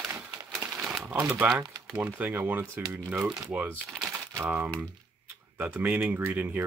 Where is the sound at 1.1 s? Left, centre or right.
Right.